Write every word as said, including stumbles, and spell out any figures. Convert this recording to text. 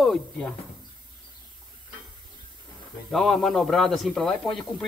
Olha. Dá uma manobrada assim pra lá e põe de cumprir.